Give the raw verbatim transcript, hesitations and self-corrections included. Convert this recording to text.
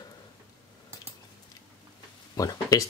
Bueno, este